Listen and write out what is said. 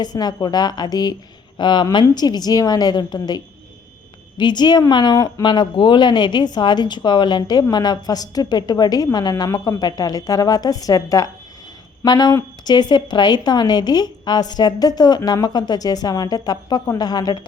చేసినా కూడా అది మంచి విజయం అనేది ఉంటుంది. విజయం మనం మన గోల్ అనేది సాధించుకోవాలంటే మన ఫస్ట్ పెట్టుబడి మన నమ్మకం పెట్టాలి. తర్వాత శ్రద్ధ, మనం చేసే ప్రయత్నం అనేది ఆ శ్రద్ధతో నమ్మకంతో చేసామంటే తప్పకుండా 100.